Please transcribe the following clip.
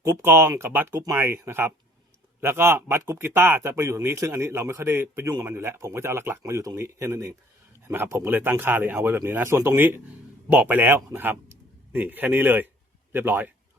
กรุ๊ปกลองกับ bus กรุ๊ปไมค์นะครับ แล้วก็ bus กรุ๊ปกีตาร์จะไปอยู่ตรงนี้ ซึ่งอันนี้เราไม่ค่อยได้ไปยุ่งกับมันอยู่แล้ว ผมก็จะเอาหลักๆมาอยู่ตรงนี้แค่นั้นเองเห็นไหมครับผมก็เลยตั้งค่าเลยเอาไว้แบบนี้นะ ส่วนตรงนี้บอกไปแล้วนะครับ นี่แค่นี้เลยเรียบร้อย